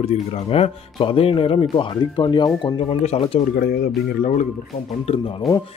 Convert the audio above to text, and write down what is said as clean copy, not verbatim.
இருக்கிறாங்க. ஸோ அதே நேரம் இப்போ ஹர்திக் பாண்டியாவும் கொஞ்சம் கொஞ்சம் சளைச்சவர் கிடையாது அப்படிங்கிற லெவலுக்கு பெர்ஃபார்ம் பண்ணிட்டு இருந்தாலும்